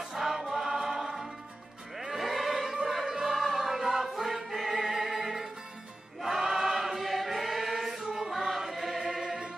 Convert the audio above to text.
Agua. Recuerda la fuente, la nieve su madre.